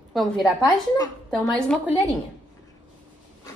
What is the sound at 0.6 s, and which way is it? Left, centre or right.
A woman's voice, centre.